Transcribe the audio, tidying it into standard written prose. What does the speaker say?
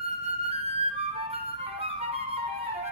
(no speech)